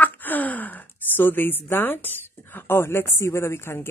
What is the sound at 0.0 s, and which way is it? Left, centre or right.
A woman's voice, left.